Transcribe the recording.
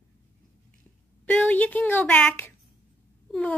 Boo, you can go back.